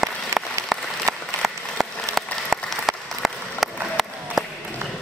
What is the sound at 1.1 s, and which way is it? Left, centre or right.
Applause, right.